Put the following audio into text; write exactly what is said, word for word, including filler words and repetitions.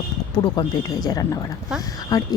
পুরো কমপ্লিট হয়ে যায় রান্নাবাড়া। আর।